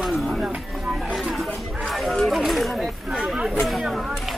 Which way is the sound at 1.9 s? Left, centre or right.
Centre.